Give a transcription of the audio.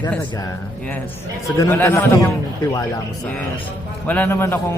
Talaga? Yes. So ganun Wala naman kalaki yung tiwala mo sa Yes. Wala naman akong